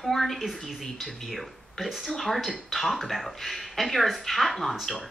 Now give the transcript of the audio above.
Porn is easy to view, but it's still hard to talk about. NPR's Kat Lonsdorf